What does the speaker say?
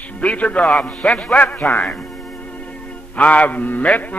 Be to God. Since that time, I've met